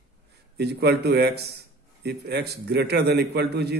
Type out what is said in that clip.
is equal to x if x greater than equal to 0.